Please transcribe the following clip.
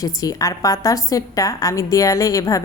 এসেছি। আর পাতার সেটটা আমি দেয়ালে এভাবে।